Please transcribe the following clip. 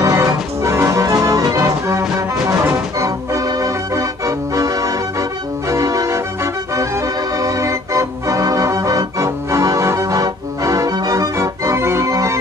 (no speech)